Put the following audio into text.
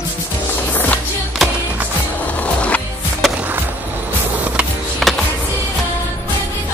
She's such a picturesque. She acts it up when we.